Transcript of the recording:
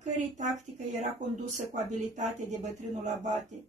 Cărei tactică era condusă cu abilitate de bătrânul abate.